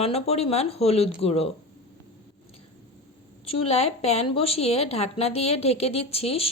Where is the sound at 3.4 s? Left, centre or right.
Left.